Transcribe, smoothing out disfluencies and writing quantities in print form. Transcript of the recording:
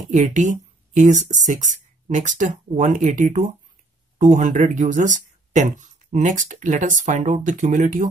80 is 6. Next 180 to 200 gives us 10. Next, let us find out the cumulative.